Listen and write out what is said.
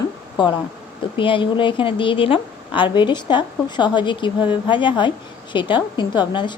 কড়া। তো পেঁয়াজগুলো এখানে দিয়ে দিলাম। আর বেরেস্তা খুব সহজে কিভাবে ভাজা হয় সেটাও কিন্তু আপনাদের।